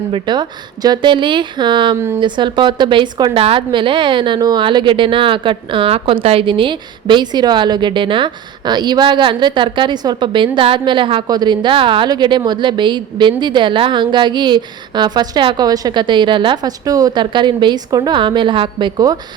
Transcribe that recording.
ಅಂದ್ಬಿಟ್ಟು. ಜೊತೇಲಿ ಸ್ವಲ್ಪ ಹೊತ್ತು ಬೇಯಿಸ್ಕೊಂಡಾದಮೇಲೆ ನಾನು ಆಲೂಗೆಡ್ಡೆನ ಹಾಕ್ಕೊತಾ ಇದ್ದೀನಿ, ಬೇಯಿಸಿರೋ ಆಲೂಗೆಡ್ಡೆನ. ಇವಾಗ ಅಂದರೆ ತರಕಾರಿ ಸ್ವಲ್ಪ ಬೆಂದಾದಮೇಲೆ ಹಾಕೋದ್ರಿಂದ ಆಲೂಗೆಡ್ಡೆ ಮೊದಲೇ ಬೆಂದಿದೆ ಅಲ್ಲ, ಹಾಗಾಗಿ ಫಸ್ಟೇ ಹಾಕೋ ಅವಶ್ಯಕತೆ ಇರಲ್ಲ. ಫಸ್ಟು ತರಕಾರಿನ ಬೇಯಿಸ್ಕೊಂಡು ಆಮೇಲೆ ಹಾಕಬೇಕು.